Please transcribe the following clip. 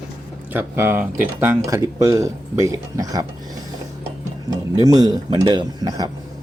ครับก็ติดตั้งคาลิปเปอร์เบรกนะครับ หมุนด้วยมือเหมือนเดิมนะครับ